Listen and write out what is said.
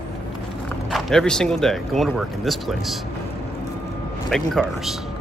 Every single day, going to work in this place, making cars.